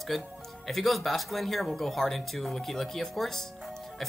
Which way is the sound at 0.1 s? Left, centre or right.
Centre.